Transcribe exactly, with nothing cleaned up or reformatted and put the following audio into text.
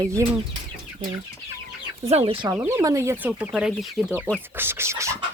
Їм е, залишала. Ну, у мене є це у попередніх відео. Ось кш-кш-кш.